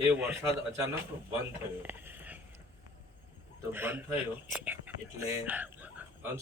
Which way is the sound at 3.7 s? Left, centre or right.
Centre.